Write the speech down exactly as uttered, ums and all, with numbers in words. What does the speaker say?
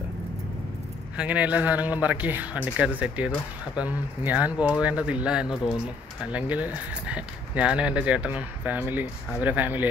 അങ്ങനെ എല്ലാ സാധനങ്ങളും പറക്കി വണ്ടിക്കകത്ത് സെറ്റ് ചെയ്തു. അപ്പം ഞാൻ പോവേണ്ടതില്ല എന്ന് തോന്നുന്നു. അല്ലെങ്കിൽ ഞാനും എൻ്റെ ചേട്ടനും ഫാമിലി, അവരെ ഫാമിലി.